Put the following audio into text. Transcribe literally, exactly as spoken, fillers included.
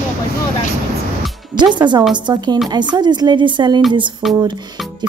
But it's not that sweet. Just as I was talking, I saw this lady selling this food. The